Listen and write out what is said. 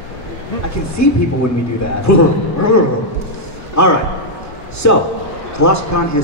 I can see people when we do that. All right. So, ColossalCon